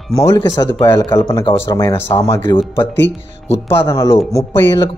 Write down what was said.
మౌలిక సదుపాయాల కల్పనకు అవసరమైన సామాగ్రి ఉత్పత్తి, ఉత్పాదనలో 30 ఏళ్లకు.